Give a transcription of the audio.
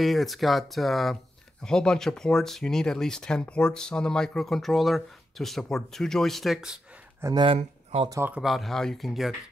It's got a whole bunch of ports. You need at least 10 ports on the microcontroller to support two joysticks. And then I'll talk about how you can get